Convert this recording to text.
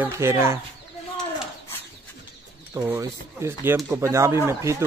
खेल रहे हैं। तो इस गेम को पंजाबी में फीतू।